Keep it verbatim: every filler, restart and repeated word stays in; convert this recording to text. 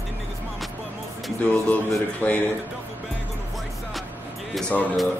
Do a little bit of cleaning. Get something to